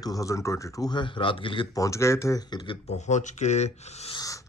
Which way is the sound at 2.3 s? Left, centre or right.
Left.